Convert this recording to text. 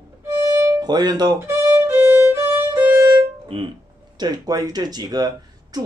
还原哆。这关于这几个。